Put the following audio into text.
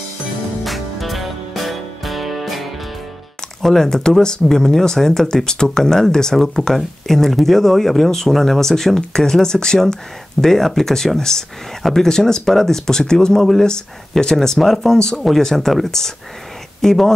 Hola DentalTubers, bienvenidos a Dental Tips, tu canal de salud bucal. En el video de hoy abrimos una nueva sección, que es la sección de aplicaciones. Aplicaciones para dispositivos móviles, ya sean smartphones o ya sean tablets. Y vamos